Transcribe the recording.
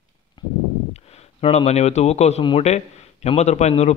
ನೋಡೋಣ ಬನ್ನಿ, ಇವತ್ತು ಹೂಕೋಸು ಮೂಟೆ 80 ರೂಪಾಯಿ 100.